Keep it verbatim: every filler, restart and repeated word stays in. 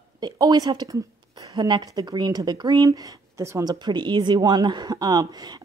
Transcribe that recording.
They always have to connect the green to the green. This one's a pretty easy one. Um,